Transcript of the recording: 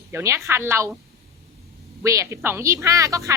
เดี๋ยวนี้คันเรา weight 12 25ก็คัน